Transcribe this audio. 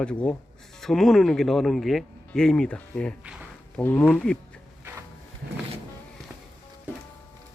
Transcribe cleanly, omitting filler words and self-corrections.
가지고 서문은 게 나오는 게 예입니다. 예. 동문입.